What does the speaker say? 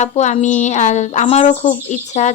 আপু, আমারও খুব ইচ্ছা।